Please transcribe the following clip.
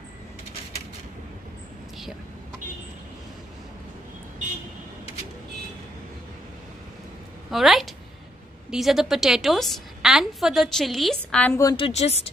Here. Alright, these are the potatoes, and for the chilies, I'm going to just